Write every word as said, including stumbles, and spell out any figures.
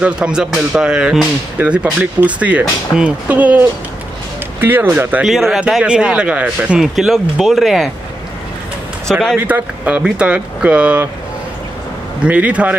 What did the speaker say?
Thums up मिलता है, जैसे पब्लिक पूछती है तो वो क्लियर हो जाता है, क्लियर हो जाता है कि सही लगा है पैसा, कि लोग बोल रहे हैं। सो गाइस अभी तक अभी तक आ, मेरी थार।